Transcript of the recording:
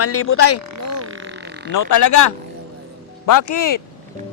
5,000, tay? No talaga. Bakit?